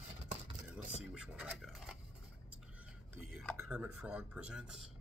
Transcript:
And let's see which one I got. The Kermit Frog Presents.